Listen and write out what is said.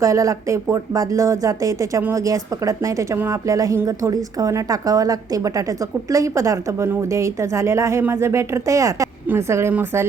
लागते, पोट बादलं जाते, त्याच्यामुळं गॅस पकडत नाही. त्याच्यामुळं आपल्याला हिंग थोडीच का टाकावं लागते. बटाट्याचं कुठलंही पदार्थ बनवू द्या. इथं झालेलं आहे माझं बॅटर तयार. सगळे मसाले.